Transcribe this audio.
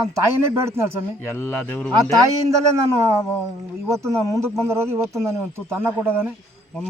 ತಾಯಿನೇ ಬೇಡ್ತೀನಿ ಸ್ವಾಮಿ. ಎಲ್ಲ ದೇವರು. ಆ ತಾಯಿಯಿಂದಲೇ ನಾನು ಇವತ್ತು ನಾನು ಮುಂದಕ್ಕೆ ಬಂದಿರೋದು. ಇವತ್ತು ನಾನು ಒಂದು ತನ್ನ ಕೊಟ್ಟದಾನೆ ಒಂದು.